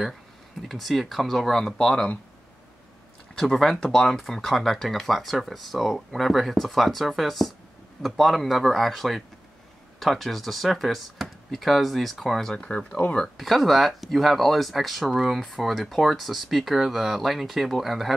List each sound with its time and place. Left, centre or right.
0.6 s speech: centre
3.3 s speech: centre
12.5 s speech: centre
13.4 s speech: centre